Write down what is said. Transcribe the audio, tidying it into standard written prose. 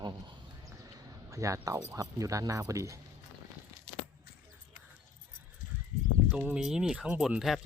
พญาเต่าครับอยู่ด้านหน้าพอดี ตรงนี้นี่ข้างบนแทบ